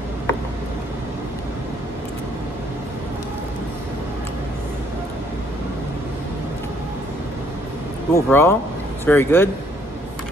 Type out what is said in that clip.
Overall, it's very good.